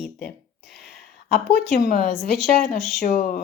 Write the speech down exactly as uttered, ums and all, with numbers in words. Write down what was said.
А потім, звичайно, що